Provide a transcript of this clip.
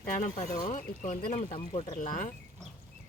கரெக்டான பதம். இப்போ வந்து நம்ம தம் போட்டுடலாம்.